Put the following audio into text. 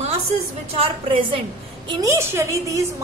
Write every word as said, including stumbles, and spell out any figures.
Masses which are present. Initially these